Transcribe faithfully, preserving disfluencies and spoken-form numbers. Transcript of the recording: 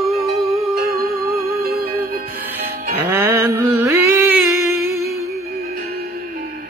And lead.